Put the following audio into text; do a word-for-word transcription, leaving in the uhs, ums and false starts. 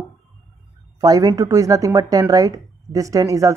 five into two is nothing but ten, right? This ten is also.